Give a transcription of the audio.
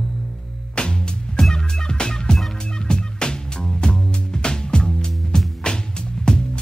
(no speech)